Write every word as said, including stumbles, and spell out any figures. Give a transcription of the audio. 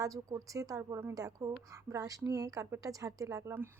কাজও করছে। তারপর আমি দেখো ব্রাশ নিয়ে কার্পেটটা ঝাড়তে লাগলাম।